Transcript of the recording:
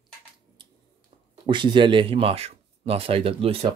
O XLR macho na saída do 2CA.